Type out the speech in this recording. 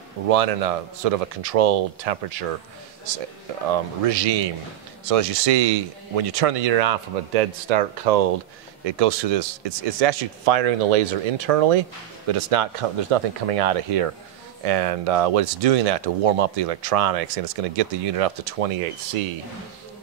Run in a sort of a controlled temperature regime. So as you see, when you turn the unit on from a dead start cold, it goes through this, it's actually firing the laser internally, but it's not, there's nothing coming out of here. And what it's doing that to warm up the electronics, and it's going to get the unit up to 28C.